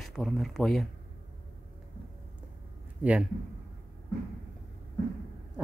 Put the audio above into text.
Transformer po yan. Yan.